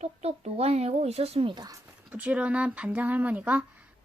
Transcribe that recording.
똑똑 녹아내리고 있었습니다. 부지런한 반장 할머니가.